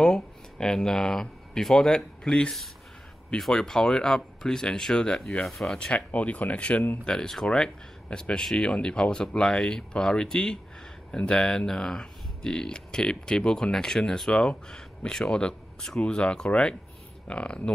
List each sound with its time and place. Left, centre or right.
0.0 s speech: centre
3.6 s speech: centre
5.4 s speech: centre
5.8 s speech: left
7.1 s speech: centre